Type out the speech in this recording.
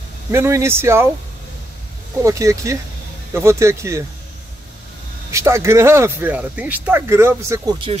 Menu inicial, coloquei aqui. Eu vou ter aqui Instagram, fera. Tem Instagram pra você curtir.